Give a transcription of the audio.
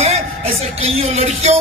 है, ऐसे कई लड़कियों।